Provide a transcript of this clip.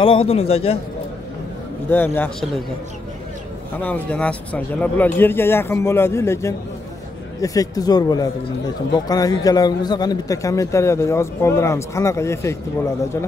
Salohiddin aka, juda ham yaxshi lekin. Hammamizga nasib qilsin akalar. Bular yerga yaqin bo'ladi-yu, lekin effekti zo'r bo'ladi buni. Lekin boqqan aka ukalarimiz bo'lsa, qani bitta kommentariyada yozib qoldiramiz, qanaqa effekti bo'ladi akalar.